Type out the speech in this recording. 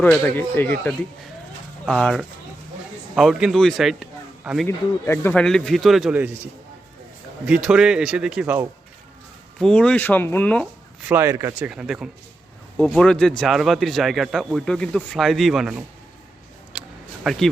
হয়ে থাকে এই গেটটা দিয়ে। আর আউট কিন্তু ওই সাইড। আমি কিন্তু একদম ফাইনালি ভিতরে চলে এসেছি। ভিতরে এসে দেখি ভাও পুরোই সম্পূর্ণ ফ্লাইয়ের কাছে। এখানে দেখুন উপরের যে ঝাড়বাতির জায়গাটা, ওইটাও কিন্তু ফ্লাই দিয়ে বানানো। আর কি।